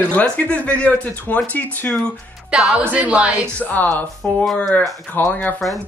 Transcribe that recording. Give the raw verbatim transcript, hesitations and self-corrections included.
Let's get this video to twenty-two thousand likes, likes uh, for calling our friend.